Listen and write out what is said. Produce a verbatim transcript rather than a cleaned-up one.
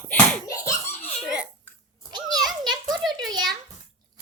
안녕, 나 뽀로로야.